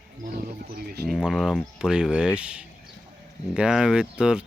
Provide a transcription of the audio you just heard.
মনোরম পরিবেশ। মনোরম পরিবেশ গ্রামের ভিতর।